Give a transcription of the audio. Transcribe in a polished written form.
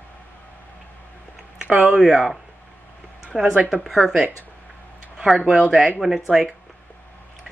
Oh yeah. That was like the perfect hard-boiled egg when it's like